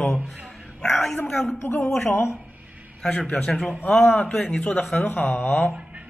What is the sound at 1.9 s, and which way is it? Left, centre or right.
Speech, left.